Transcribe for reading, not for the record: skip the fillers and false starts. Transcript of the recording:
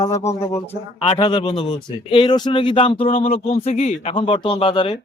8,000 পর্যন্ত বলছে। এই রসুনের কি দাম তুলনামূলক কমছে কি এখন বর্তমান বাজারে?